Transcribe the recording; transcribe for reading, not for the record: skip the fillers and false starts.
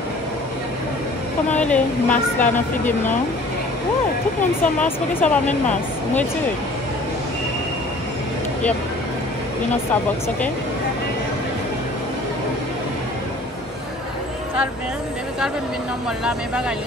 Kòman rele mas la nan figi m nan? Wè, tout moun san mas, poukisa pa met mas? M retire. Yep. Li nan Starbucks, ok? Calvin, depi Calvin vin nan mall la, men bagay li.